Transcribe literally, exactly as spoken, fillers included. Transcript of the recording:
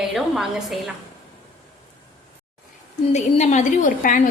ஆகிடும். வாங்க செய்யலாம். இந்த இந்த மாதிரி ஒரு பேன்.